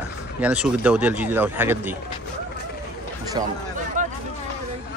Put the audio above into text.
يعني سوق الداودية الجديد أو الحاجات دي ما شاء الله.